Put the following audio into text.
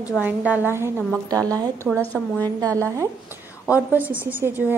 अजवाइन डाला है, नमक डाला है, थोड़ा सा मोयन डाला है और बस इसी से जो है।